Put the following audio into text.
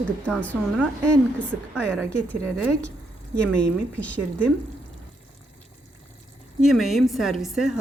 Sonra en kısık ayara getirerek yemeğimi pişirdim. Yemeğim servise.